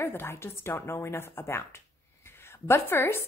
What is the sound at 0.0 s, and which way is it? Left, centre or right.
A woman's voice, left.